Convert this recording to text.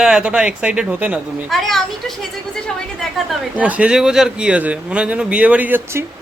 এতটা এক্সাইটেড হতে না তুমি। আরে আমি একটু সেজে গুজে সবাইকে দেখাতাম এটা। ও সেজে গোজার কি আছে, মনে হয় যেন বিয়ে বাড়ি যাচ্ছি।